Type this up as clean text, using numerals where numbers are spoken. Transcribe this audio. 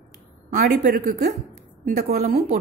ஆடிப்பெருக்குக்கு இந்த கோலமும் போட்டு.